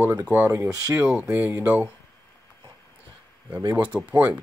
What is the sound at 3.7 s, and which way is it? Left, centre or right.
Speech, right.